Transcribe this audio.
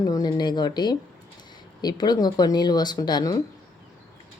నూనె ఉన్నాయి కాబట్టి. ఇప్పుడు ఇంకా కొన్ని నీళ్ళు పోసుకుంటాను.